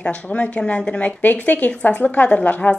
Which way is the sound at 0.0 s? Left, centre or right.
Left.